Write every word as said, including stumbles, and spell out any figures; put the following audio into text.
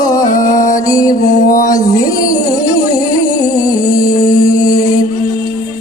الرجيم.